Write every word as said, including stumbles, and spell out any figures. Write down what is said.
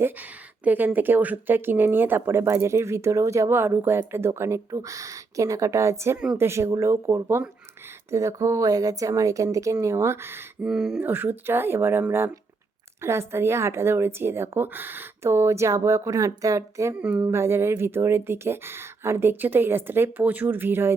তো এখান থেকে ওষুধটা কিনে নিয়ে তারপরে বাজারের ভিতরেও যাব, আরও কয়েকটা দোকানে একটু কেনাকাটা আছে, তো সেগুলোও করব। তো দেখো হয়ে গেছে আমার এখান থেকে নেওয়া ওষুধটা। এবার আমরা রাস্তা দিয়ে হাঁটা ধরেছি দেখো। তো যাবো এখন হাঁটতে হাঁটতে বাজারের ভিতরের দিকে। আর দেখছো তো এই রাস্তাটায় প্রচুর ভিড় হয়।